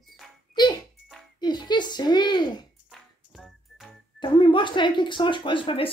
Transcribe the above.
Ih, esqueci. Então me mostra aí o que que são as coisas pra ver.